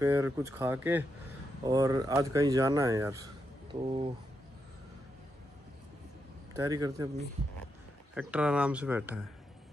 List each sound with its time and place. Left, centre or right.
0.0 s speech: centre
6.5 s speech: centre
8.1 s speech: centre